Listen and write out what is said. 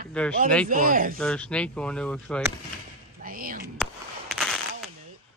There's a snake on. There's a snake on, it looks like. Bam.